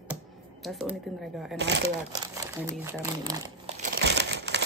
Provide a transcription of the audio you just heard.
That's the only thing that I got. And I also got Wendy's that I'm gonna eat.